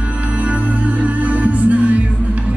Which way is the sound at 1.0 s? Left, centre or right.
Right.